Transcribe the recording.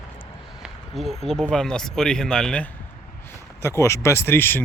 Лобове в нас оригінальне. Також без тріщин.